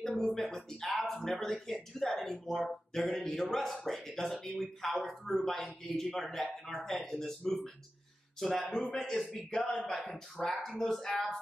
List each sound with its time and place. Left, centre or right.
0.0 s speech: centre
9.6 s speech: centre
9.8 s speech: centre